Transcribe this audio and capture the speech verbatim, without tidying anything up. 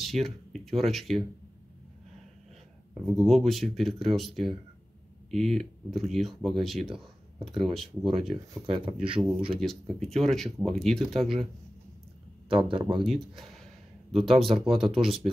Сир, Пятерочки, в Глобусе, в Перекрестке и в других магазинах. Открылось в городе, пока я там не живу, уже несколько пятерочек, Магниты также, Тандер Магнит. Но там зарплата тоже.